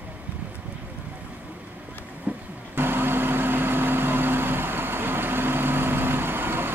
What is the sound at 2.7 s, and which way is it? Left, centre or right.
Vehicle, right.